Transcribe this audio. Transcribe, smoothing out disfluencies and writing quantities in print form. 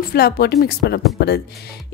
Flower போட்டு mix பண்ண போகிறது.